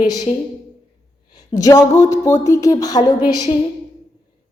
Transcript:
জগৎপতিকে ভালোবেসে।